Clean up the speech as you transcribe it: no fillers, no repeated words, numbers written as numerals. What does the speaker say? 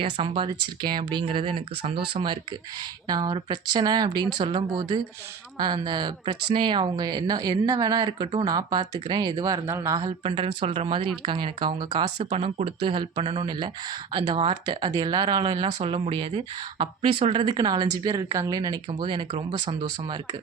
சம்பாதிச்சிருக்கேன் அப்படிங்கிறது எனக்கு சந்தோஷமாக இருக்குது. நான் ஒரு பிரச்சனை அப்படின்னு சொல்லும்போது அந்த பிரச்சனையை அவங்க என்ன என்ன வேணால் இருக்கட்டும், நான் பார்த்துக்கிறேன், எதுவாக இருந்தாலும் நான் ஹெல்ப் பண்ணுறேன்னு சொல்கிற மாதிரி இருக்காங்க. எனக்கு அவங்க காசு பணம் கொடுத்து ஹெல்ப் பண்ணணும்னு இல்லை, அந்த வார்த்தை அது எல்லாராலும் எல்லாம் சொல்ல முடியாது. அப்படி சொல்கிறதுக்கு 4-5 பேர் இருக்காங்களேன்னு நினைக்கும் போது எனக்கு ரொம்ப சந்தோஷமாக இருக்குது.